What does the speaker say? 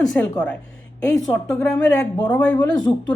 Cancel করায়। এই চট্টগ্রামের এক বড় ভাই বলে।